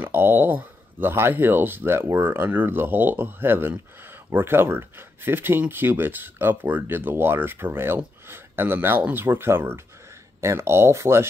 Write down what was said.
And all the high hills that were under the whole heaven were covered. 15 cubits upward did the waters prevail, and the mountains were covered, and all flesh.